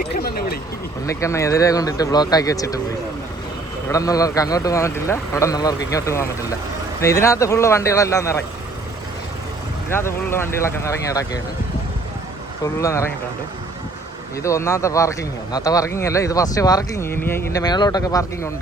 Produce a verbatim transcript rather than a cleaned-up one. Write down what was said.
ഉണ്ണിക്കണ്ണ എതിരെ കൊണ്ടിട്ട് ബ്ലോക്കാക്കി വെച്ചിട്ട് പോയി. ഇവിടെ നിന്നുള്ളവർക്ക് അങ്ങോട്ട് പോകാൻ പറ്റില്ല, ഇവിടെ നിന്നുള്ളവർക്ക് ഇങ്ങോട്ട് പോകാൻ പറ്റില്ല. പിന്നെ ഇതിനകത്ത് ഫുള്ള് വണ്ടികളെല്ലാം നിറങ്ങി. ഇതിനകത്ത് ഫുള്ള് വണ്ടികളൊക്കെ നിറങ്ങി കിടക്കുകയാണ്. ഫുള്ള് നിറങ്ങിയിട്ടുണ്ട്. ഇത് ഒന്നാമത്തെ പാർക്കിങ്, ഒന്നാമത്തെ പാർക്കിംഗ് അല്ല, ഇത് ഫസ്റ്റ് പാർക്കിങ്. ഇനി ഇതിന്റെ മേളോട്ടൊക്കെ പാർക്കിംഗ് ഉണ്ട്.